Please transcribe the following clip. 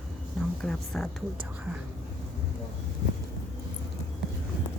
น้อมกราบสาธุเจ้าค่ะ